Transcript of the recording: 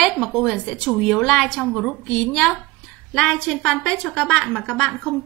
Mà cô Huyền sẽ chủ yếu like trong group kín nhá. Like trên fanpage cho các bạn mà các bạn không.